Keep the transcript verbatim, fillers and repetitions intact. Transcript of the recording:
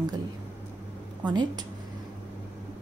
On it.